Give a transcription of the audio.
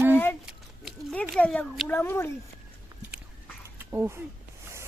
দিতে গুড়া মরিচ। উফ।